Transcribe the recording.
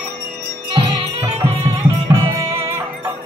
(no speech)